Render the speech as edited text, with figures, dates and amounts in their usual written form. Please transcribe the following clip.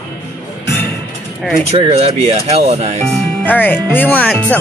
All right. Trigger, that'd be a hella nice. All right, we want something.